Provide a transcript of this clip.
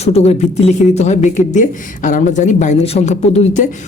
ছোট করে ভিত্তি লিখে দিতে হয় ব্রেকেট দিয়ে। আর আমরা জানি বাইনারি সংখ্যা পদ্ধতিতে।